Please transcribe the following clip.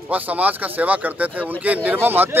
वह समाज का सेवा करते थे, उनकी निर्मम हत्या।